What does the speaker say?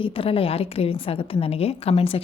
ಈ ಥರ ಎಲ್ಲ ಯಾರಿಗೆ ಕ್ರೇವಿಂಗ್ಸ್ ಆಗುತ್ತೆ ನನಗೆ ಕಮೆಂಟ್.